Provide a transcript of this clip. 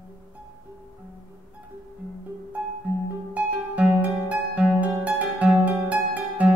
(no speech)